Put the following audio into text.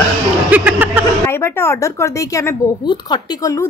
ଖାଇବାଟା ଅର୍ଡର କରିଦେଇକି ଆମେ ବହୁତ ଖଟି କଲୁ।